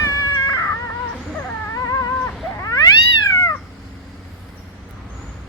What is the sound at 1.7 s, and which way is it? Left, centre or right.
Dog, left.